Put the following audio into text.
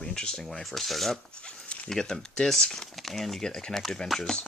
Interesting when I first start up. You get the disc, and you get a Kinect Adventures.